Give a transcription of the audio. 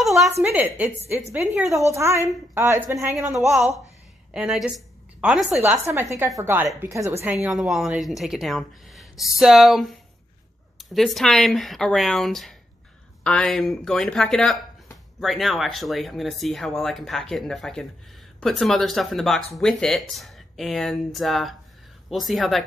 The last minute. It's been here the whole time. It's been hanging on the wall, and I just, honestly, last time I think I forgot it because it was hanging on the wall and I didn't take it down. So this time around, I'm going to pack it up right now, actually. I'm going to see how well I can pack it and if I can put some other stuff in the box with it, and we'll see how that